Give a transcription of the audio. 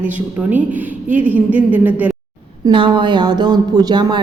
ಉಟ್ಟೋನಿ. ಇದು ಹಿಂದಿನ ದಿನದ್ದೆಲ್ಲ ನಾವು ಯಾವುದೋ ಒಂದು ಪೂಜಾ.